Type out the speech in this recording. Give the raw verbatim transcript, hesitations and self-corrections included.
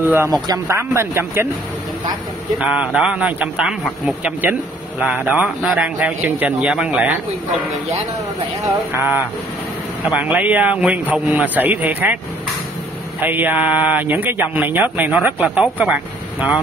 một trăm tám mươi đến một trăm chín mươi. À, đó, nó một trăm tám mươi hoặc một trăm chín mươi là đó, nó đang theo chương trình giá bán lẻ. Nguyên thùng thì giá nó rẻ hơn. À, các bạn lấy nguyên thùng sỉ thì khác. Thì à, những cái dòng này nhớt này nó rất là tốt các bạn. Đó.